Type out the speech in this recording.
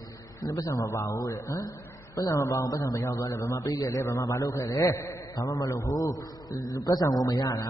ပိုက်ဆံမပါဘူးတဲ့။ဟမ်ပိုက်ဆံမပါအောင်ပိုက်ဆံမရောက်သွားလဲဘယ်မှာပေးခဲ့လဲဘယ်မှာမလုပ်ခဲ့လဲဘာမှမလုပ်ဘူးပိုက်ဆံကိုမရတာ။